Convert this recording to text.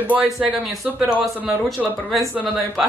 Boje svega mi je super, ovo sam naručila prvenstveno da mi paše.